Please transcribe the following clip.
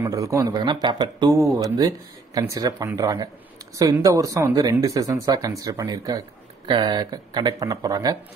பண்ணுறதுக்கும் வந்து பார்த்தீங்கன்னா பேப்பர் 2 வந்து கன்சிடர் பண்ணுறாங்க. ஸோ இந்த வருஷம் வந்து ரெண்டு செஷன்ஸாக கன்சிடர் பண்ணியிருக்க கண்டக்ட் பண்ண போகிறாங்க.